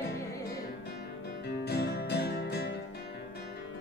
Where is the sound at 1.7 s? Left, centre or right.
Left.